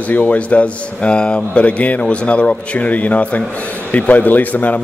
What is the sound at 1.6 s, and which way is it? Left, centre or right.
Speech, left.